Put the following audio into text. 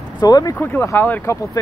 So let me quickly highlight a couple things.